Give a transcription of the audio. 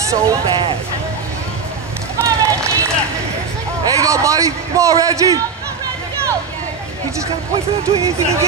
So bad. There you go, buddy. Come on, Reggie. He just got a point for not doing anything again.